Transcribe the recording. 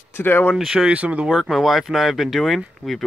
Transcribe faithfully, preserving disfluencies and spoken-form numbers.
Today I wanted to show you some of the work my wife and I have been doing. We've been